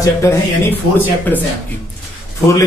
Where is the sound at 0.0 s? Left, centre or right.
Centre.